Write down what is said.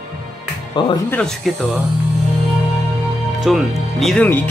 아, 힘들어 죽겠다. 좀 리듬 있게.